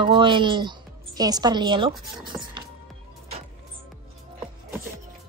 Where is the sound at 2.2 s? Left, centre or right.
Centre.